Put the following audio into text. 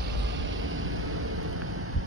(no speech)